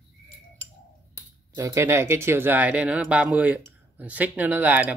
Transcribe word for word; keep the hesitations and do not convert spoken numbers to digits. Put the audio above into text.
Rồi cây này cái chiều dài đây nó là ba mươi, còn xích nó nó dài là.